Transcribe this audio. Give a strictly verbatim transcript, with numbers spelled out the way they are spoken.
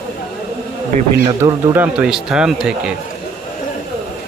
বিভিন্ন দূর দূরান্ত স্থান থেকে।